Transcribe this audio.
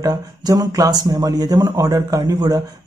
যেমন class Mammalia, যেমন order Carnivora.